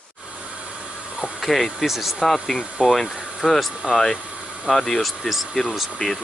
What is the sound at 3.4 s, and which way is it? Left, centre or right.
Speech, centre.